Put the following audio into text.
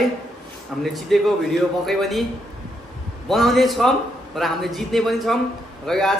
हामीले जितेको भिडियो पक्कै पनि बनाउने छौँ र हामीले जित्ने पनि छौँ। र यो आज।